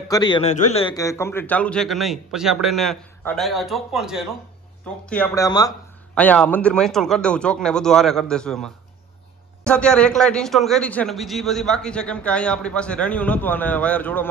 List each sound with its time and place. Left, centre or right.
0.1 s a man's voice: centre
5.1 s a man's voice: centre